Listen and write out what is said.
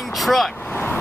truck.